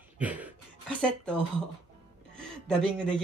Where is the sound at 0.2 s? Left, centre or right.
Centre.